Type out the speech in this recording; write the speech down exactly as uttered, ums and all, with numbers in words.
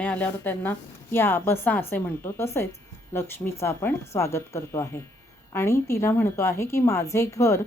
आल्यावर त्यांना या, बसा असे म्हणतो, तसेच लक्ष्मीचं आपण स्वागत करतो आहे आणि तिला म्हणतो आहे की माझे घर.